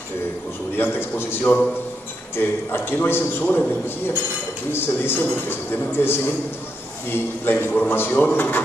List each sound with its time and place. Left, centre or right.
0.7 s a man's voice: left
1.4 s speech: centre
2.3 s a man's voice: left
4.7 s a man's voice: left
7.4 s speech: left